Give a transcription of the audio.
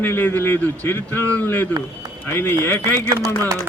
లేదు, చరిత్రలో లేదు. ఆయన ఏకైక మన.